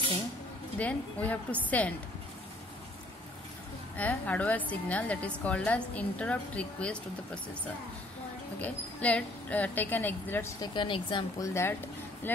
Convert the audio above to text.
Then we have to send a hardware signal that is called as interrupt request to the processor. Okay, let's take an example that.